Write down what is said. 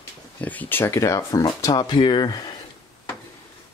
If you check it out from up top here,